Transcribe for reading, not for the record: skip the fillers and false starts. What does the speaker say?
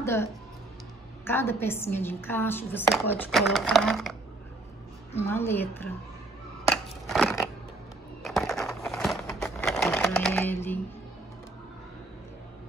Cada pecinha de encaixe, você pode colocar uma letra. Letra L.